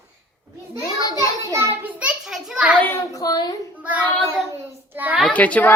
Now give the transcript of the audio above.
Bizde yok dediler. Bizde keçi var. Koyun koyun. Var demişler. Ha, keçi var.